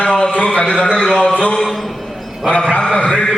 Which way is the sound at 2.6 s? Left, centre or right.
Left.